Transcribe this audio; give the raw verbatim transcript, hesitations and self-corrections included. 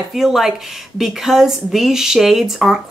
I feel like because these shades aren't